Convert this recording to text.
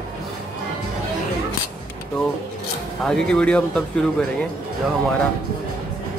तो आगे की वीडियो हम तब शुरू करेंगे जब हमारा।